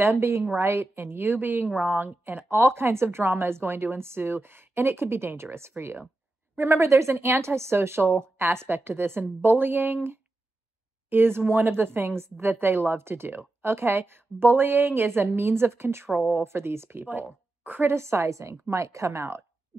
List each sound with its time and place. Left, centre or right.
0.2 s speech: right
0.6 s a woman's voice: right
2.5 s a woman's voice: right
11.1 s a woman's voice: right
17.0 s speech: right
17.9 s a woman's voice: right